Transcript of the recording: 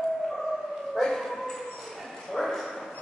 Break. Forward.